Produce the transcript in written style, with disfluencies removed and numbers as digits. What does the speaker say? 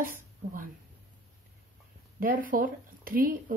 1. Therefore 3.